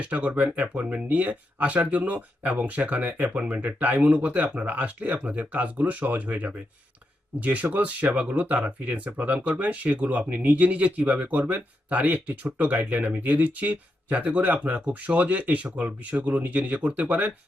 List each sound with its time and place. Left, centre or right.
0.0 s speech: right